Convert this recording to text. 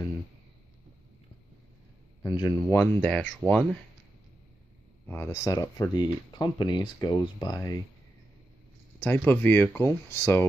Engine 1-1. The setup for the companies goes by type of vehicle. So